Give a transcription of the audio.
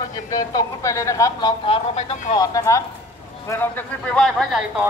หยิบเดินตรงขึ้นไปเลยนะครับรองเท้าเราไม่ต้องถอดนะครับเพื่อเราจะขึ้นไปไหว้พระใหญ่ต่อ